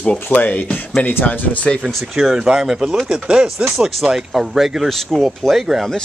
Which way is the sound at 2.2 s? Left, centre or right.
Centre.